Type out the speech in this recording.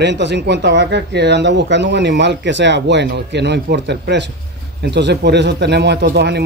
40, 50 vacas que anda buscando un animal que sea bueno, que no importa el precio. Entonces por eso tenemos estos dos animales.